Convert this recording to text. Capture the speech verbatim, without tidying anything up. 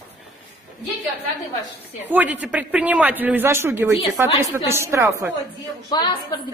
Где ку ар-коды ваши все? Ходите предпринимателю и зашугиваете по триста тысяч штрафы. Паспорт.